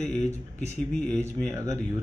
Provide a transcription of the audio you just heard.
किसी भी एज में अगर यूरिन।